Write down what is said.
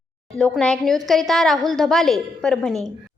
Loknayak न्यूजकरिता Rahul Dhabale, Parbhani.